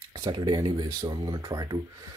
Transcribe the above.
Saturday anyway, so I'm gonna try to